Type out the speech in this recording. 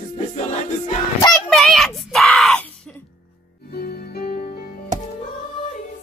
Take me instead!